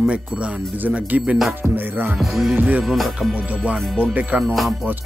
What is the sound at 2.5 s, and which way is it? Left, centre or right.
Speech, right.